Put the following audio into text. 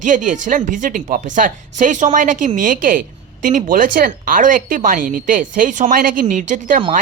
দিয়ে দিয়েছিলেন visiting professor. সেই সময় নাকি মেয়েকে তিনি বলেছিলেন আরও একটি বানিয়ে নিতে। সেই সময় নাকি নির্যাতিতার মা।